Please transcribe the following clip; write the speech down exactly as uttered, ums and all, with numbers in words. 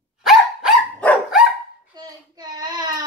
Good girl.